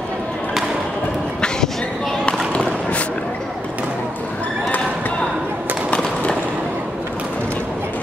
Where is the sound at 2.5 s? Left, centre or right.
Left.